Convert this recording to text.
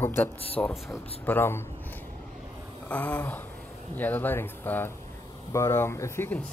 Hope that sort of helps. But yeah, the lighting's bad. But if you can